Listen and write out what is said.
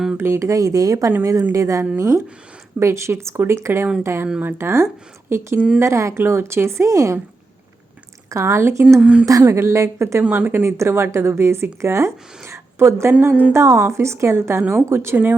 కంప్లీట్గా ఇదే పని మీద ఉండేదాన్ని. బెడ్షీట్స్ కూడా ఇక్కడే ఉంటాయన్నమాట. ఈ కింద ర్యాక్లో వచ్చేసి కాళ్ళ కింద తలగలేకపోతే మనకు నిద్ర పట్టదు బేసిక్గా. పొద్దున్నంతా ఆఫీస్కి వెళ్తాను, కూర్చునే.